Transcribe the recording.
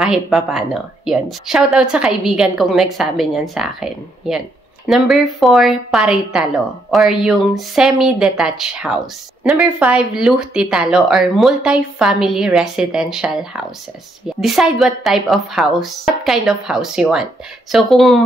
Kahit papano. Yun. Shout out sa kaibigan kong nagsabi niyan sa akin. Yan. Number 4, paritalo or yung semi-detached house. Number 5, luhtitalo or multi-family residential houses. Decide what type of house, what kind of house you want. So, kung